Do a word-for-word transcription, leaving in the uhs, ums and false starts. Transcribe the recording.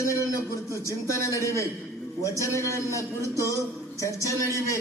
ವಚನಗಳನ್ನ ಕುರಿತು ಚಿಂತನೆ ನಡಿಬೇಕು, ವಚನಗಳನ್ನ ಕುರಿತು ಚರ್ಚೆ ನಡಿಬೇಕು.